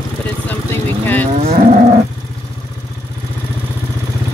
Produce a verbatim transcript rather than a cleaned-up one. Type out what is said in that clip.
But it's something we can't.